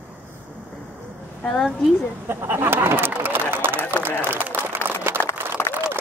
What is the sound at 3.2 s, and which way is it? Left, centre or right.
Run, right.